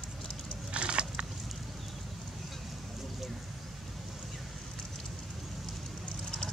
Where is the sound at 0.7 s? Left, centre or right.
Right.